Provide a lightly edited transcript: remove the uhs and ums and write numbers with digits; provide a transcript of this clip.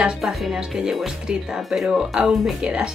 Las páginas que llevo escrita, pero aún me queda.